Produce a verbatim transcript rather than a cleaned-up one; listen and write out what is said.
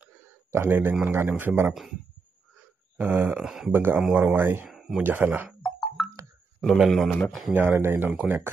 Ndax léeg-léeg mën ngaa dem fi barab bëgg am waruwaay mu jafe la. Lu mel noonu nag ñaare day dal ku nekk.